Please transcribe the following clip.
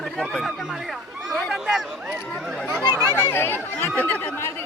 पुरता।